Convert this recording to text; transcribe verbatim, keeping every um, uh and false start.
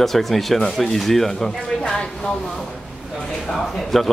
Just vaccination, uh, so easy lah. Every time, normal. Just.